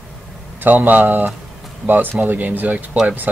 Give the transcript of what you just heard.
Tell them about some other games you like to play besides.